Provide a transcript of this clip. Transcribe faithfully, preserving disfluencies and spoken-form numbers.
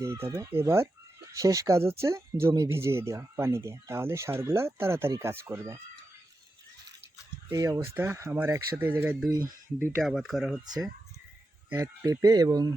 দিতে হবে। এবার শেষ কাজ হচ্ছে জমি ভিজিয়ে দেওয়া পানি দিয়ে, তাহলে সারগুলা তাড়াতাড়ি কাজ করবে। এই অবস্থা। আমার একসাথে এই জায়গায় দুই দুইটা আবাদ করা হচ্ছে, এক পেঁপে এবং।